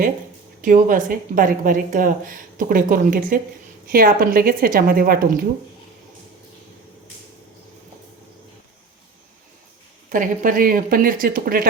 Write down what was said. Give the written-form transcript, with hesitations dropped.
Cube असे बारीक बारीक तुकडे करून घेतले. हे आपण लगेच ह्याच्यामध्ये वाटून घेऊ. तर हे पनीरचे तुकडे.